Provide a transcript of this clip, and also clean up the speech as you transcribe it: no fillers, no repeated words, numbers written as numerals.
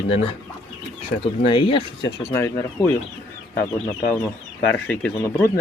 Ще тут в неї є щось, я щось навіть не рахую. Так, от, напевно, перше якесь воно брудне.